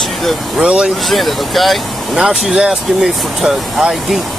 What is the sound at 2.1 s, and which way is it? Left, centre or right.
Speech, centre.